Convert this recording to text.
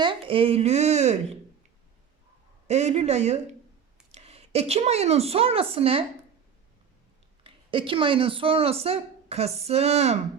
Eylül. Eylül ayı. Ekim ayının sonrası ne? Ekim ayının sonrası Kasım.